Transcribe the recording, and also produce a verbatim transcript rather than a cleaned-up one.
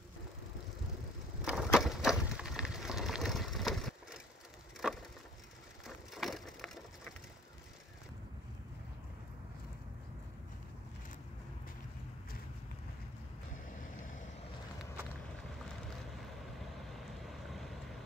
(no speech)